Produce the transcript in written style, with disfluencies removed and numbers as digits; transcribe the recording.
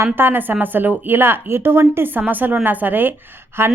సంతాన సమస్యలు, ఇలా ఎటువంటి సమస్యలున్నా సరే.